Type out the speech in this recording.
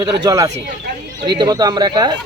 ভেতরে জল আছে। রীতিমতো আমরা একটা।